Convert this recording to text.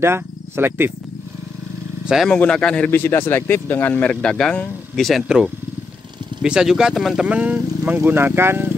Selektif. Saya menggunakan herbisida selektif dengan merek dagang Gisentro. Bisa juga teman-teman menggunakan